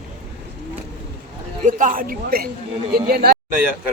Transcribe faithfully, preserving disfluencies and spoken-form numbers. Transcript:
அடிப்பேன். ஐயா.